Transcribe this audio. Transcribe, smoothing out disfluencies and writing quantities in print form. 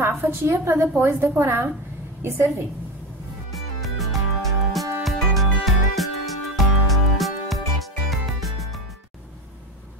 A fatia para depois decorar e servir.